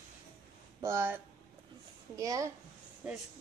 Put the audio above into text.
But yeah, there's.